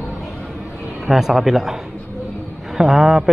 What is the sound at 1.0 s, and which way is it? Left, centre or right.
A man's voice, centre.